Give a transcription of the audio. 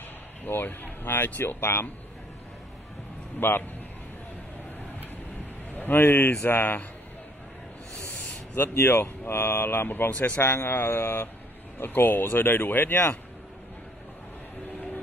Rồi, 2,8 triệu bạt. Hay già. Rất nhiều, là một vòng xe sang, cổ rồi đầy đủ hết nhá.